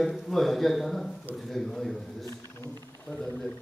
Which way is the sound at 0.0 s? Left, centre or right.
Centre.